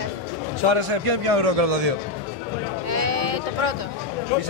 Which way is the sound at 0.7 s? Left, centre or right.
Right.